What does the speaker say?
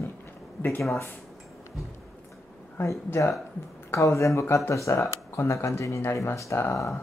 できます。はい、じゃあ顔全部カットしたらこんな感じになりました。